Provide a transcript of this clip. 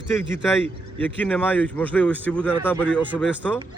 Тих дітей, які не мають можливості бути на таборі особисто.